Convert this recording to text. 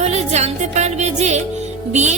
তাহলে জানতে পারবে যে বিয়ে।